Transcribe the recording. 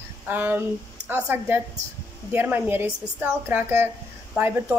As ek dit deur my medies bestel, kry ek 'n bybetaling.